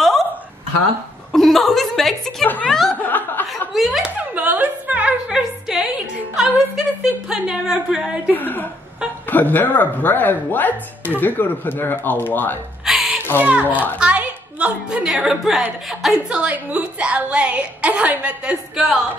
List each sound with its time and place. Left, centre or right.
1.3 s chuckle: centre
2.4 s speech: left
3.0 s chuckle: left
3.7 s a woman's voice: centre
4.0 s a sound: centre
5.4 s music: centre
6.3 s a woman's voice: centre
8.4 s speech: left
12.8 s a sound: centre
13.4 s a child's voice: centre
16.3 s a woman's voice: centre